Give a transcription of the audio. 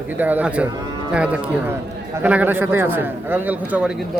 কি দেখা যাক। আচ্ছা, দেখা যাক কি হয়। কেনাকাটার সাথে আছে। আগামীকাল খোঁচা বাড়ি কিন্তু।